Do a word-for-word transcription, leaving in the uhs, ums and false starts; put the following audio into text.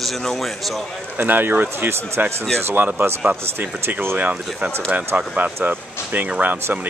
And a win. So. And now you're with the Houston Texans. Yeah. There's a lot of buzz about this team, particularly on the defensive end. Talk about uh, being around so many.